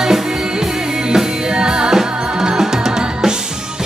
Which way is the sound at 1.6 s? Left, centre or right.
Right.